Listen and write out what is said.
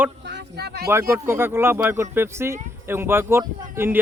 Boycott Coca Cola, boycott Pepsi এবং boycott India.